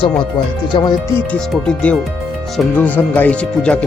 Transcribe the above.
महत्त्व आहे. त्याच्यामध्ये 33 कोटी देव समजून सण गायीची पूजा केली.